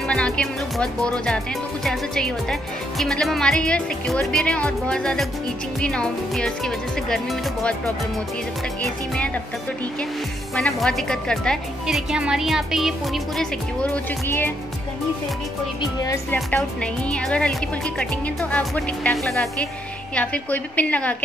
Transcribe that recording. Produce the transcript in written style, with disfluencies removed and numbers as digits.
बना के हम लोग बहुत बोर हो जाते हैं, तो कुछ ऐसा चाहिए होता है कि मतलब हमारे हेयर सिक्योर भी रहें और बहुत ज़्यादा ईचिंग भी ना हो हेयर्स की वजह से। गर्मी में तो बहुत प्रॉब्लम होती है, जब तक एसी में है तब तक तो ठीक है, वरना बहुत दिक्कत करता है। ये देखिए हमारी यहाँ पे ये पूरी पूरी सिक्योर हो चुकी है, कहीं से भी कोई भी hairs left out नहीं है। अगर हल्की फुल्की कटिंग है तो आप वो टिक टाक लगा के या फिर कोई भी पिन लगा के।